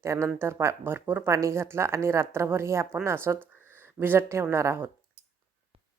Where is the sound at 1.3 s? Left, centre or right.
Right.